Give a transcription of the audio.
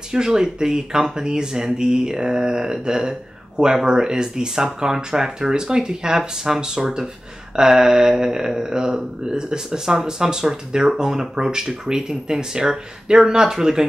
Usually the companies and the whoever is the subcontractor is going to have some sort of their own approach to creating things here. They're not really going